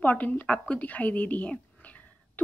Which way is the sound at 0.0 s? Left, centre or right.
Left.